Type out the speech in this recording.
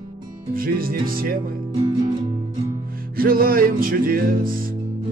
В жизни все мы желаем чудес.